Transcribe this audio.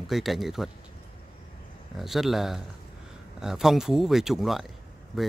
Cây cảnh nghệ thuật rất là phong phú về chủng loại.